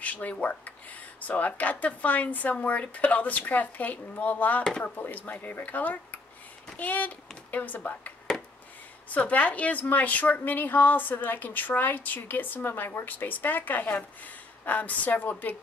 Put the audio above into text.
Actually work. So I've got to find somewhere to put all this craft paint, and voila, purple is my favorite color. And it was a buck. So that is my short mini haul so that I can try to get some of my workspace back. I have several big